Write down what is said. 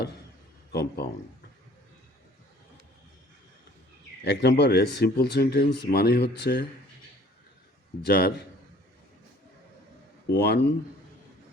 Compound. এক নম্বরে simple sentence মানে হচ্ছে যার ওয়ান